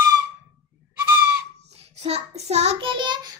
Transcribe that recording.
स के लिए।